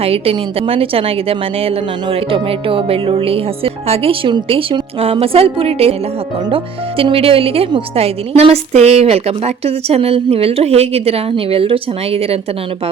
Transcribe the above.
ಹೈಟಿನಿಂದ ತುಂಬಾನೇ ಚೆನ್ನಾಗಿದೆ ಮನೆಯೆಲ್ಲ. ನಾನು ಟೊಮೆಟೊ, ಬೆಳ್ಳುಳ್ಳಿ, ಹಸಿ ಹಾಗೆ ಶುಂಠಿ, ಮಸಾಲೆ ಪುರಿ ಎಲ್ಲ ಹಾಕೊಂಡು ಇವತ್ತಿನ ವಿಡಿಯೋ ಇಲ್ಲಿಗೆ ಮುಗಿಸ್ತಾ ಇದ್ದೀನಿ. ನಮಸ್ತೆ, welcome back to the channel. ನೀವೆಲ್ಲರೂ ಹೇಗಿದ್ದೀರಾ? ನೀವೆಲ್ಲರೂ ಚೆನ್ನಾಗಿದ್ದೀರಾ ಅಂತ ನಾನು.